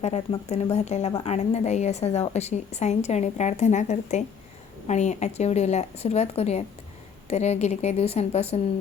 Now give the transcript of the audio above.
सकारात्मकतेने भरलेला व आनंददायी असा जावो अशी साईंचरणी प्रार्थना करते आणि आजच्या व्हिडिओला सुरुवात करूयात. तर गेली काही दिवसांपासून.